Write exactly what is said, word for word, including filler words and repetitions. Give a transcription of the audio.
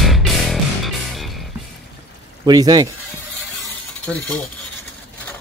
What do you think? Pretty cool.